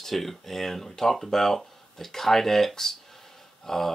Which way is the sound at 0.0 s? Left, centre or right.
Centre.